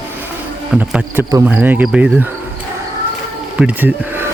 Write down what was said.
കണ്ട പച്ചപ്പ് മഴയൊക്കെ പെയ്ത് പിടിച്ച്.